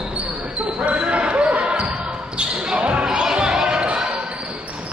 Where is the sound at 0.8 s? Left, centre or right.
Right.